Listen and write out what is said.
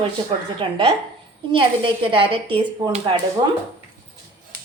ഒഴിച്ച് കൊടുത്തിട്ടുണ്ട്. ഇനി അതിലേക്ക് ഒരു അര ടീസ്പൂൺ കടുകും.